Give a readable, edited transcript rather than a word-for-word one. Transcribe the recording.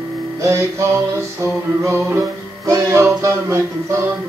They call us holy rollers, they all time making fun.